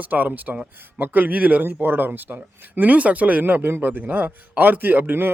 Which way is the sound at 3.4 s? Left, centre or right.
Right.